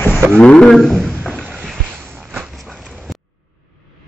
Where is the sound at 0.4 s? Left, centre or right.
Centre.